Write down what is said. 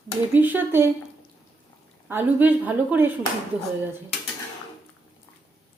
গ্রেভির সাথে আলু বেশ ভালো করে সুসিদ্ধ হয়ে গেছে।